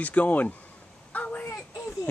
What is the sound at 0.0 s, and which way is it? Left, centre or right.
Speech, left.